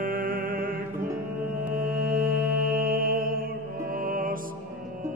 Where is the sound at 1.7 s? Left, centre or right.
Right.